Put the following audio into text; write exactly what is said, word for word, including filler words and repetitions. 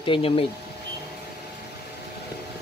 Titanium made.